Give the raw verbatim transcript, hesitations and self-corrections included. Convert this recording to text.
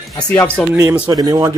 I see you have some names for them. You want to